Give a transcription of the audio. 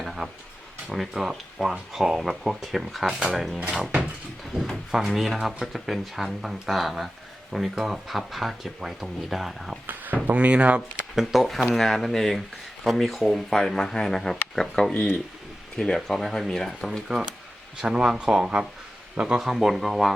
นะครับ ตรงนี้ก็วางของแบบพวกเข็มขัดอะไรอย่างนี้นะครับ ฝั่งนี้นะครับก็จะเป็นชั้นต่างๆนะ ตรงนี้ก็พับผ้าเก็บไว้ตรงนี้ได้นะครับ ตรงนี้นะครับเป็นโต๊ะทำงานนั่นเองเขามีโคมไฟมาให้นะครับ กับเก้าอี้ที่เหลือก็ไม่ค่อยมีแล้ว ตรงนี้ก็ชั้นวางของครับ แล้วก็ข้างบนก็วาง